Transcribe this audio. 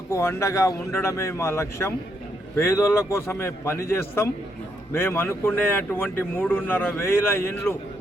అండగా ఉండడమే మా లక్ష్యం. పేదోళ్ల కోసమే పనిచేస్తాం. మేము అనుకునేటువంటి 3,500 ఇండ్లు.